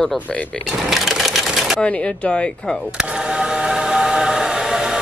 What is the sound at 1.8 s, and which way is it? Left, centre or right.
Speech, left.